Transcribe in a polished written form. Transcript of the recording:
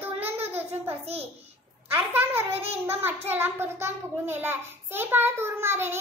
உள்ளந்து துற்றும் பசி. அறுத்தான் வருவது இன்பம் மற்றெல்லாம் பொறுத்தான் புகழும் எல. சேய்பால தூர்மாறனே.